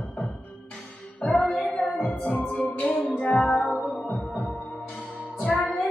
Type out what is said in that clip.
Rolling down the tinted window. Driving.